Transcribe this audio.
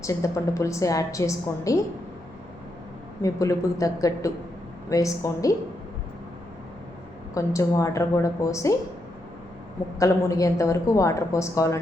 చింతపండు పులుసు యాడ్ చేసుకోండి. మీ పులుపుకి తగ్గట్టు వేసుకోండి. కొంచెం వాటర్ కూడా పోసి ముక్కలు మునిగేంత వరకు వాటర్ పోసుకోవాలండి.